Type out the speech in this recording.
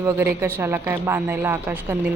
वगैरे कशाला काय बांधायला, आकाश कंदील.